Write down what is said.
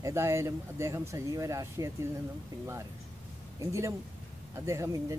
ഏതായാലും അദ്ദേഹം സജീവ രാഷ്ട്രീയത്തിൽ നിന്നും പിന്മാറി. എങ്കിലും അദ്ദേഹം ഇന്ത്യൻ